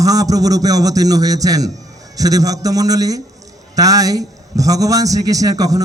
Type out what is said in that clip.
মহাপ্রভু রূপে অবতীর্ণ হয়েছেন। শুধু ভক্তমণ্ডলী, তাই ভগবান শ্রীকৃষ্ণের কখনো